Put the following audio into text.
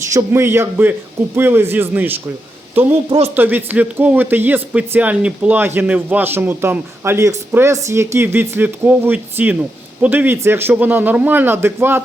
Щоб ми якби купили зі знижкою. Тому просто відслідковуйте, є спеціальні плагіни в вашому там AliExpress, які відслідковують ціну. Подивіться, якщо вона нормальна, адекватна.